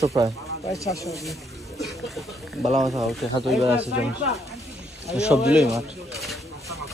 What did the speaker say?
প্রায়। প্রায় 700। বালা মাছ, ওকে, হাত ওইবার আছে, সব দিলেই মাছ।